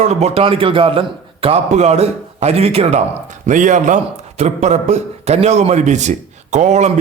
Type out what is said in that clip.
Botanical garden, Kappukad, Aruvikkara dam, Neyyar dam, Thripparappu, Kanyakumari beach, Kovalam.